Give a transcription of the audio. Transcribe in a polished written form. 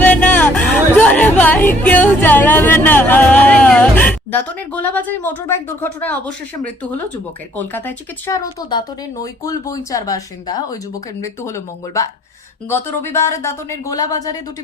না, জোরে বাইক কেউ চালাবে না। দাঁতনের গোলাবাজারে মোটরবাইক দুর্ঘটনায় অবশেষে মৃত্যু হলো যুবকের। কলকাতায় চিকিৎসারত দাঁতনের নৈকুল বইচার বাসিন্দা ওই যুবকের মৃত্যু হলো মঙ্গলবার। গত রবিবার দাঁতনের গোলাবাজারে দুটি